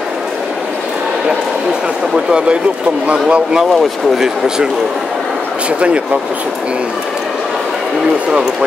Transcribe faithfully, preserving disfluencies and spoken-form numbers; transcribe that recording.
Я быстро с тобой туда дойду, потом на, на лавочку вот здесь посижу. Вообще-то нет, надо или сразу.